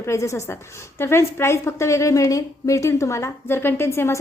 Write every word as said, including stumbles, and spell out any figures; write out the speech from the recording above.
Prices असतात. तर friends, price फक्त वेगळे मिळणे मिळतील तुम्हाला. जर कंटेंट सेम असेल.